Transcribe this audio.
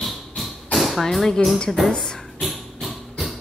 Finally getting to this.